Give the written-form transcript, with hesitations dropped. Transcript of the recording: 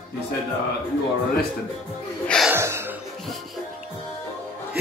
He said, you are arrested.